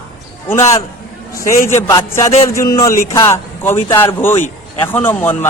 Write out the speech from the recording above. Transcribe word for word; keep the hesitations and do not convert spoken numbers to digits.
উনার সেই যে বাচ্চাদের জন্য লেখা কবিতার বই এখনো মন।